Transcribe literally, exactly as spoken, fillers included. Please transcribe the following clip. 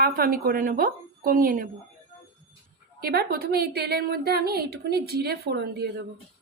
Half আমি করে নেব, কমিয়ে নেব। এবার প্রথমে এই তেলের মধ্যে আমি এইটুকুনি জিরে ফোড়ন দিয়ে দেবো।